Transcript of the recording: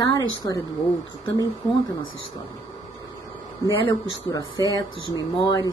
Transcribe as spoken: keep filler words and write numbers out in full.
A história do outro também conta a nossa história. Nela eu costuro afetos, memórias.